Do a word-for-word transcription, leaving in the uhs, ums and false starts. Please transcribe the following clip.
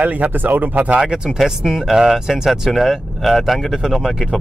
Ich habe das Auto ein paar Tage zum Testen. Äh, sensationell. Äh, danke dafür nochmal. Geht vorbei.